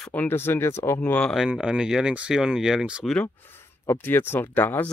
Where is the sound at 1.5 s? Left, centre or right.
Centre.